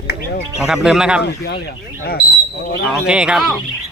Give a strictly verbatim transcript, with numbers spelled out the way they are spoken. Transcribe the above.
เอาครับเริ่มนะครับ โอเคครับ